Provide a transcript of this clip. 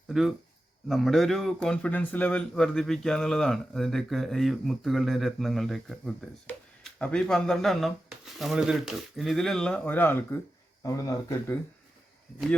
നമ്മുടെ ഒരു confidence level വർദ്ധിപ്പിക്കുക എന്നുള്ളതാണ് അതിന്റെയൊക്കെ ഈ മുത്തുകളുടെയും രത്നങ്ങളുടെയൊക്കെ ഉദ്ദേശം. അപ്പോൾ ഈ 12 എണ്ണം നമ്മളിതിലിട്ടു. ഇനി ഇതിലുള്ള ഒരാൾക്ക് നമ്മൾ നറുക്കിട്ട് ഈ